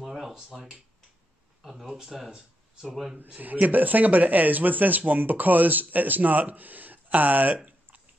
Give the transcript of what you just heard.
Else, like, I don't know, upstairs. So when Yeah, but the thing about it is, with this one, because it's not.